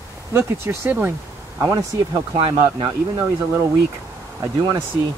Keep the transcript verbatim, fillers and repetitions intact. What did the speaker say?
Look, it's your sibling. I wanna see if he'll climb up. Now, even though he's a little weak, I do wanna see.